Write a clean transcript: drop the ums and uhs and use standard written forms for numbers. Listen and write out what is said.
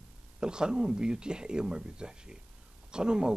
القانون بيتيح إيه وما بيتيحش إيه. القانون موجود.